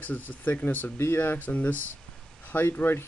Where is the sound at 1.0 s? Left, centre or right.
Left.